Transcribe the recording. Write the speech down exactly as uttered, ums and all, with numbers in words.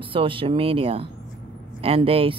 Social media, and they